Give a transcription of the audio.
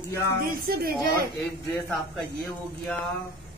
दिल से भेजा है। एक ड्रेस आपका ये हो गया।